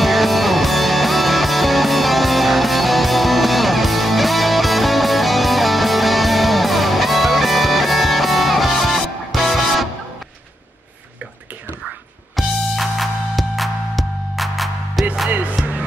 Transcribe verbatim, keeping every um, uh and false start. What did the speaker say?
Got the camera. This is